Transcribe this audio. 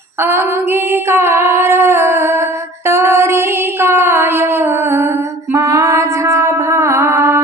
अंगीकार तरी काय माझा.